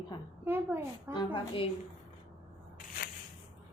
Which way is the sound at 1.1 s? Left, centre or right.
Left.